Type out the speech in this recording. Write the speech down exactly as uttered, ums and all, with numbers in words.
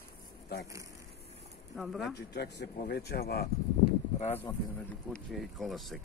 Tako. Dobro. Znači, čak se povećava razmak između kuće i koloseka.